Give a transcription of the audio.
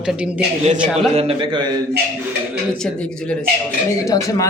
একটা ডিম দিয়ে দিবে ইনশাআল্লাহ। নিচের দিক ঝুলে রয়েছে। এটা হচ্ছে।